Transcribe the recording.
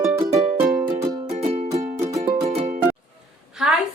Hi.